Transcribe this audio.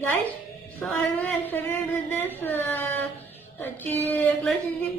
Guys, so I'm very excited with this clutch engine.